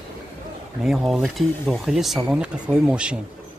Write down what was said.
Ин ҳолати дохили салони қафои мошин.